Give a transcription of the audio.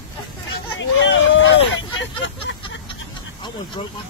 Whoa! I almost broke my